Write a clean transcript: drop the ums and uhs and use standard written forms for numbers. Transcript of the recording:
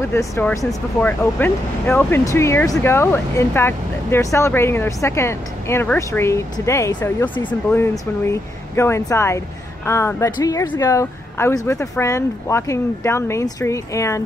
With this store since before it opened. It opened 2 years ago. In fact, they're celebrating their second anniversary today, so you'll see some balloons when we go inside. But 2 years ago, I was with a friend walking down Main Street, and